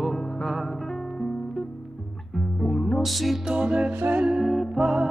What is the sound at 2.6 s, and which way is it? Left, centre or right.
Music, centre.